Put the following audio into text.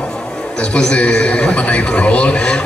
Después de Romanay, por favor.